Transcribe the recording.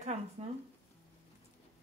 Kann's, ne?